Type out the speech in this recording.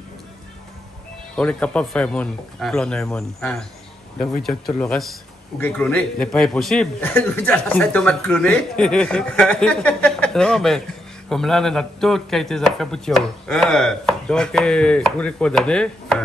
Ou lé kapab fé in moun, klone in moun. Hein. Donk, vé dir tout lo rès. Ou gingn kloné. Lé pa inposib. Ou vé dir la Sint-Tomat kloné. Non, mé konm la, néna tout kalité zafèr pou tir. Ouais. Donk, ou lé kondané. Ouais.